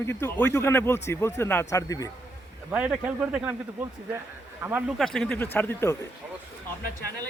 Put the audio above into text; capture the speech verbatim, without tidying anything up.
কিন্তু ওই দোকানে বলছি, বলছে না ছাড় দিবে। ভাই, এটা খেয়াল করে দেখেন, আমি কিন্তু বলছি যে আমার লোক আসলে কিন্তু একটু ছাড় দিতে হবে। আপনার চ্যানেলে।